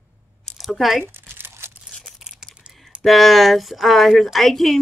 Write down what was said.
Okay. Here's 18